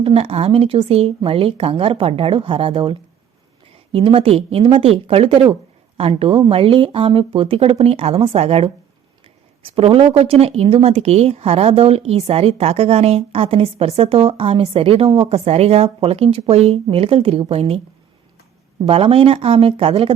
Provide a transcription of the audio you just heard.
ఆమెను చూసి మళ్లీ కంగారు పడ్డాడు హరాదౌల్. ఇందుమతి, ఇందుమతి, కళ్ళు తెరు అంటూ మళ్లీ ఆమె పొత్తికడుపుని అదమసాగాడు. స్పృహలోకొచ్చిన ఇందుమతికి హరాదౌల్ ఈసారి తాకగానే అతని స్పర్శతో ఆమె శరీరం ఒక్కసారిగా పులకించిపోయి మెలికలు తిరిగిపోయింది. బలమైన ఆమె కదలిక.